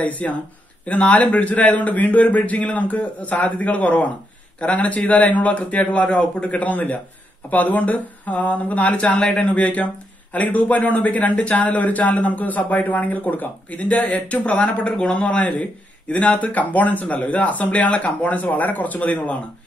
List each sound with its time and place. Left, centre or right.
0.0 s a man's voice: left